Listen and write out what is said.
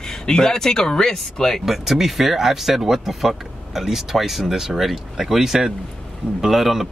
You got to take a risk, like. But to be fair, I've said what the fuck at least twice in this already. Like what he said, blood on the